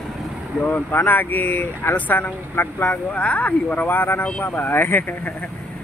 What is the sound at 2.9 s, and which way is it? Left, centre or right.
Speech, left.